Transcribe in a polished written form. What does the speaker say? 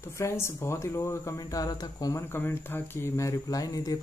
तो फ्रेंड्स, बहुत ही लोगों का कमेंट आ रहा था, कॉमन कमेंट था कि मैं रिप्लाई नहीं दे।